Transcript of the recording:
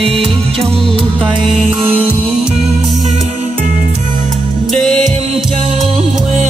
Trong tay đêm trăng.